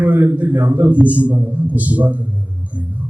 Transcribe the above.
అంటే మేము అందరూ చూస్తుంటాం కదా, ఒక సుధాకర్ గారు ఒక ఆయన.